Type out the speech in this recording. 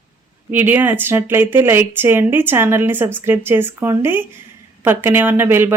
Video నచ్చినట్లయితే like చేయండి, ఛానల్ని సబ్స్క్రైబ్ చేసుకోండి, పక్కనే ఉన్న బెల్.